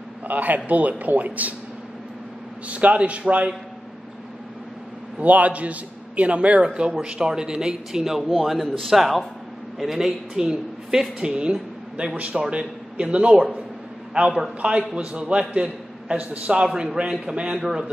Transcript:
I had bullet points. Scottish Rite lodges in America were started in 1801 in the South, and in 1815 they were started in the North. Albert Pike was elected as the Sovereign Grand Commander of the